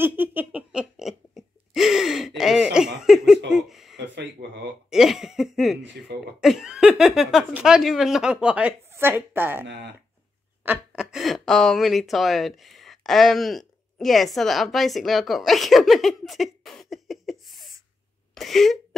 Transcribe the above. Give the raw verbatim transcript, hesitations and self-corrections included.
It was summer, it was hot, her feet were hot. Yeah. And she thought, I don't even know why I said that. Nah. Oh, I'm really tired. Um, yeah, so that I basically I got recommended this.